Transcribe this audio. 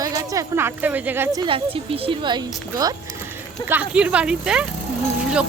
হয়ে গেছে, এখন 8টা বেজে গেছে। যাচ্ছি পিসির বাড়ি, কাকির বাড়িতে। লোক।